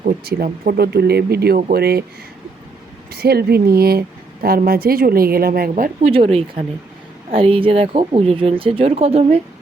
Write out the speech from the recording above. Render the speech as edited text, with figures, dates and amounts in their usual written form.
করছিলাম, ফটো তুলে, ভিডিও করে, সেলফি নিয়ে। তার মাঝেই চলে গেলাম একবার পুজোর ওইখানে। আর এই যে দেখো পুজো চলছে জোর কদমে।